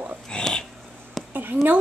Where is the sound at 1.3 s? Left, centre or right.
Right.